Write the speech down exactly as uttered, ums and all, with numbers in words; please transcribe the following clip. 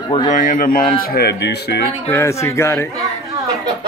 We're going into Mom's head. Do you see it? Yes, we got it.